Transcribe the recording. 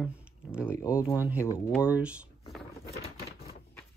Really old one, Halo Wars.